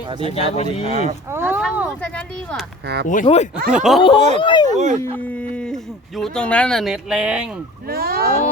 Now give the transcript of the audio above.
สวัสดีครับสวัสดีครับ โอ้ ทางนู้นสัญญาณดีว่ะ ครับ อุ้ย อยู่ตรงนั้นน่ะเน็ตแรง เลย